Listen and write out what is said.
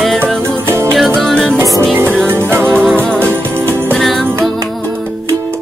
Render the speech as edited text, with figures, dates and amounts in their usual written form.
You're gonna miss me when I'm gone, when I'm gone.